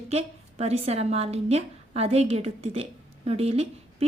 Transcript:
ಪರಿಸರ ಮಾಲಿನ್ಯ ಹದಗೆಡುತ್ತಿದೆ. ನೋಡಿ ಇಲ್ಲಿ.